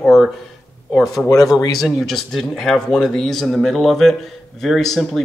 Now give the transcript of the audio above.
or for whatever reason you just didn't have one of these in the middle of it, very simply